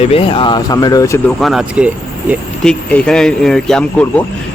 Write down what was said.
আর সামনে রয়েছে দোকান। আজকে ঠিক এইখানে ক্যাম্প করব।